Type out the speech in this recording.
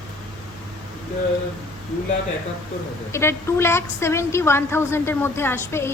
এটা 2,71,000। এটা 2,71,000-এর মধ্যে আসবে। এই।